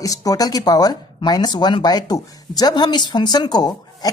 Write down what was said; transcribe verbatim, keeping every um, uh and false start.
इस टोटल की power minus one by two. जब हम इस फंक्शन को।